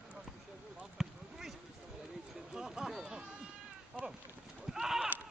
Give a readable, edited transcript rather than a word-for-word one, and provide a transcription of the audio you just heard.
Paweł.